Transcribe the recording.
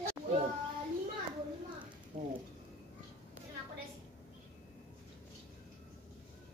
25, 25. Oh. Aku.